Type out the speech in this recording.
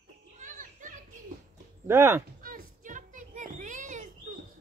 Da. Așteaptă-i pe restul.